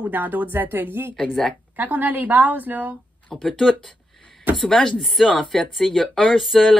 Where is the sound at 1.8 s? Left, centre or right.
Right.